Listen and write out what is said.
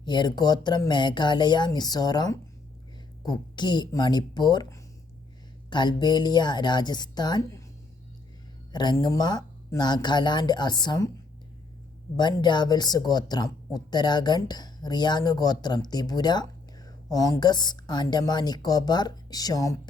എർഗോത്രം മേഘാലയ, മിസോറം. കുക്കി മണിപ്പൂർ. കൽബേലിയ രാജസ്ഥാൻ. റംഗ്മ നാഗാലാൻഡ്, അസം. ബൻ രാവൽസ് ഗോത്രം ഉത്തരാഖണ്ഡ്. റിയാങ് ഗോത്രം ത്രിപുര. ഓങ്കസ് ആൻഡമാൻ നിക്കോബാർ. ഷോംപെൻ.